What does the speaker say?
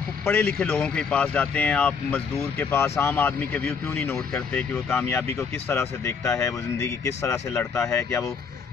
पढ़े लिखे लोगों के पास जाते हैं, आप मज़दूर के पास, आम आदमी के व्यू क्यों नहीं नोट करते कि वो कामयाबी को किस तरह से देखता है, वो ज़िंदगी किस तरह से लड़ता है, क्या वो।